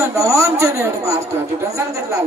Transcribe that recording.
हम छै ने हेडमास्टर, टेंशन कथी।